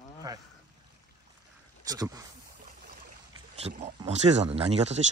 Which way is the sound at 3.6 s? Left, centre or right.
Centre.